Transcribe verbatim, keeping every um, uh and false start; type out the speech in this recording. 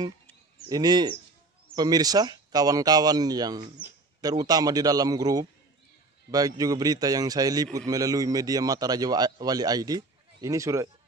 Ini pemirsa, kawan-kawan yang terutama di dalam grup, baik juga berita yang saya liput melalui media Mata Raja Wali I D, ini sudah.